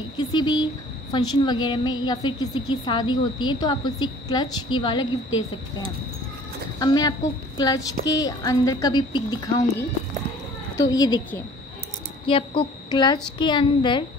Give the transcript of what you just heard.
किसी भी फंक्शन वगैरह में या फिर किसी की शादी होती है तो आप उसे क्लच ये वाला गिफ्ट दे सकते हैं। अब मैं आपको क्लच के अंदर का भी पिक दिखाऊंगी। तो ये देखिए, ये आपको क्लच के अंदर।